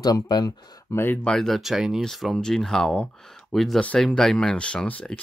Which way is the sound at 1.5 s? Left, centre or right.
Centre.